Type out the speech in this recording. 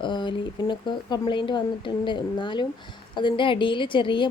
ലീഫിനൊക്കെ complaint വന്നിട്ടുണ്ട്. എന്നാലും അതിന്റെ അടിയിൽ ചെറിയ.